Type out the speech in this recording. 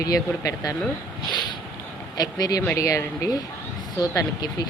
Video కూడా పెడతాను. Aquarium అడిగాడండి. So తనకి ఫిష్.